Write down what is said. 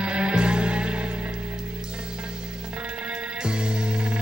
(no speech)